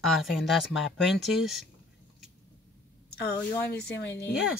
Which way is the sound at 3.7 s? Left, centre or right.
Left.